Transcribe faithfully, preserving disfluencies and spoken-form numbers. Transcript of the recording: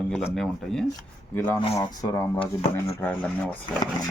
లుంగీలు అన్నీ ఉంటాయి. విలానో, ఆక్సో, రామరాజు బనీన్, డ్రాయర్లు అన్నీ వస్తాయి.